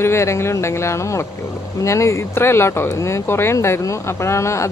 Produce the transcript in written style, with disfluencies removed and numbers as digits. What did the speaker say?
ഒരു വേരെങ്കിലും ഉണ്ടെങ്കിലാണ് മുളയ്ക്കുള്ളൂ. ഞാൻ ഇത്രയല്ല കേട്ടോ, ഞാൻ കുറേ ഉണ്ടായിരുന്നു. അപ്പോഴാണ്.